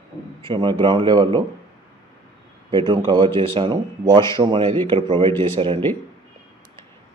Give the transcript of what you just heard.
So మన ground లెవెల్లో bedroom cover చేశాను. వాష్రూమ్ అనేది ఇక్కడ ప్రొవైడ్ చేశారండి.